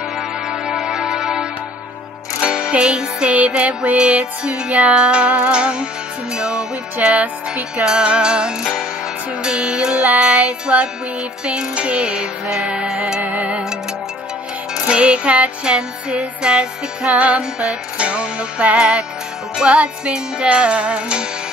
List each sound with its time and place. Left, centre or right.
0.5 s music: centre
13.2 s music: right
14.9 s music: right